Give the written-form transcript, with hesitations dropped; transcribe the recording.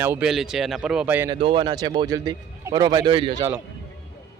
ઉભેલી છે અને પર્વભાઈ એને દોવાના છે બહુ જલ્દી. પર્વભાઈ, દોઈ લ્યો, ચાલો.